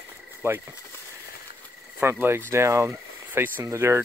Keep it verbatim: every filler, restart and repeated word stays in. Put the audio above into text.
Like front legs down, facing the dirt.